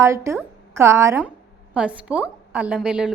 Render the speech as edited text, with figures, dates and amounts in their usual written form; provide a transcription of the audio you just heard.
Salt, కారం, పసుపు, అల్లం వెల్లుల్లి.